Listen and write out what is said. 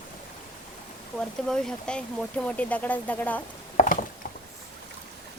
वरती बघू शकताय, मोठे मोठे दगडाच दगडात.